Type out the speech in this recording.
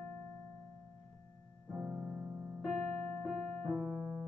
(no speech)